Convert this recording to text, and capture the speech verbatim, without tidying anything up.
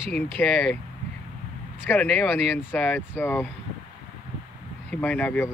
K. It's got a name on the inside, so he might not be able to.